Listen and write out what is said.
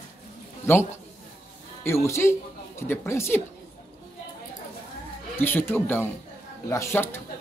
Donc, et aussi, c'est des principes qui se trouvent dans la charte.